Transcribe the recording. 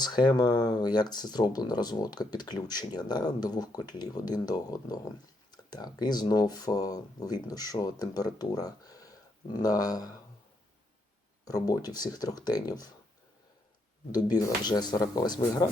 Схема, як це зроблено, розводка підключення, да, двох котлів один до одного. Так, і знов видно, що температура на роботі всіх трьох тенів добігла вже 48 градусів.